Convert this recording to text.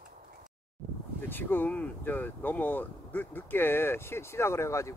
지금 너무 늦게 시작을 해가지고.